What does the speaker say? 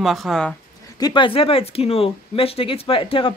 Macher. Geht mal selber ins Kino. Möchte geht's bei Therapeuten.